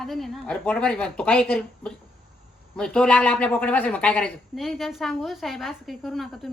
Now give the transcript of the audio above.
साधन आहे ना. अरे बरोबर आहे, मग तो काही करेल म्हणजे तो लागला आपल्या बोकडे बसेल, मग काय करायचं? नाही, त्याला सांगू साहेब, असं काही करू नका तुम्ही.